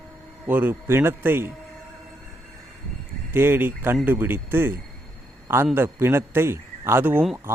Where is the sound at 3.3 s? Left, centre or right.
Right.